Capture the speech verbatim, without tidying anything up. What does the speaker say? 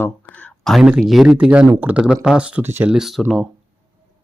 ఆయనకు ఏ రీతిగా నువ్వు కృతజ్ఞతాస్తుతి చెల్లిస్తున్నావు?